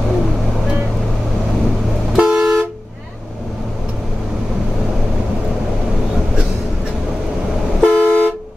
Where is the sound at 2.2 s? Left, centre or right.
Centre.